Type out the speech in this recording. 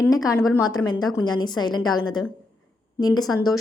എന്നെ കാണുമ്പോൾ മാത്രം എന്താ കുഞ്ഞാ നീ സൈലന്റ് ആകുന്നത്? നിന്റെ സന്തോഷം.